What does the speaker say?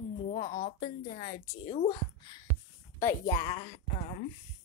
More often than I do. But yeah.